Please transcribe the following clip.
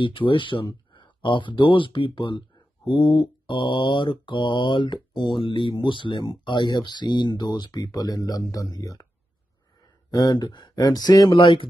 Situation of those people who are called only Muslim. I have seen those people in London here. And same like.